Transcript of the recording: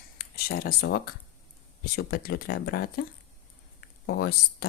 Ще разок. Всю петлю треба брати. Ось так.